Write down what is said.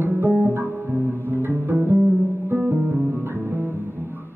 (no speech)